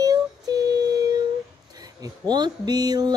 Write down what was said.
It won't be